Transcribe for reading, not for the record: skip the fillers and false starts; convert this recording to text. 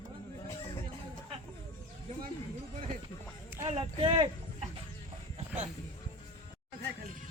એ Latif.